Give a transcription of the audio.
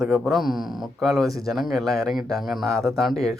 அதுக்கப்புறம் முக்கால்வாசி ஜனங்க எல்லாம் இறங்கிட்டாங்க. நான் அதை தாண்டி.